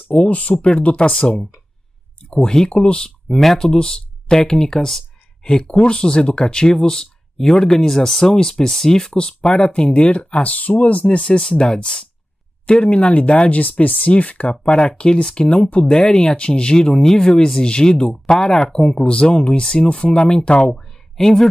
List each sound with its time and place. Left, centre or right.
0.1 s speech: left
3.3 s speech: centre
3.7 s speech: left
14.6 s speech: left
21.2 s speech: centre